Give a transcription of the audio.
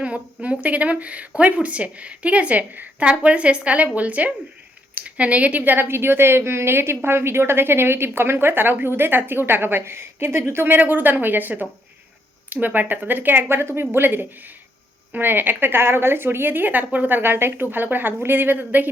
মুখ থেকে যেমন খই ফুটছে, ঠিক আছে। তারপরে শেষকালে বলছে, হ্যাঁ, নেগেটিভ যারা ভিডিওতে নেগেটিভভাবে ভিডিওটা দেখে নেগেটিভ কমেন্ট করে তারাও ভিউ দেয়, তার থেকেও টাকা পায়। কিন্তু জুতো মেরে গরুদান হয়ে যাচ্ছে তো ব্যাপারটা। তাদেরকে একবারে তুমি বলে দিলে, মানে একটা কারো গালে চড়িয়ে দিয়ে তারপর তার গালটা একটু ভালো করে হাত বুলিয়ে দিবে তো দেখি।